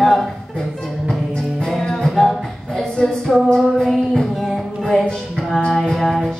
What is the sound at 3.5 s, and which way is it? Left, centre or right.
Speech, centre.